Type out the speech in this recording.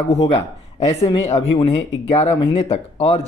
लागू होगा। ऐसे में अभी उन्हें 11 महीने तक और।